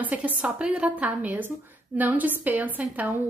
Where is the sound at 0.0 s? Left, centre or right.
Right.